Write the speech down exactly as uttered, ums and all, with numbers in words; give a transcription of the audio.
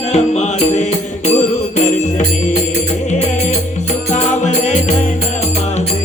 माझे गुरु दर्शने, सुखावले नयन माझे.